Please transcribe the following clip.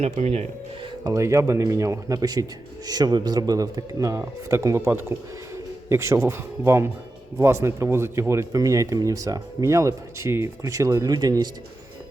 Поміняю. Але я би не міняв. Напишіть, що ви б зробили в такому випадку, якщо вам власник привозить і говорить: "Поміняйте мені все". Міняли б чи включили людяність?